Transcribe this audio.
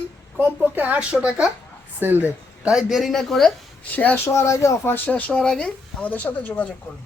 কমপক্ষে 800 টাকা সেল দেয়। তাই দেরি না করে শেষ হওয়ার আগে, অফার শেষ হওয়ার আগে আমাদের সাথে যোগাযোগ করুন।